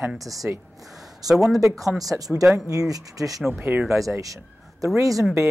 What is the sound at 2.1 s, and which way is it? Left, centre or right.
Speech, right.